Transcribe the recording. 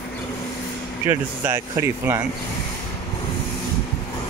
这里是在克利夫兰。